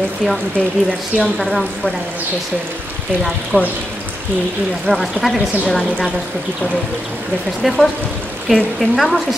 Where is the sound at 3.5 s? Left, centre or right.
Right.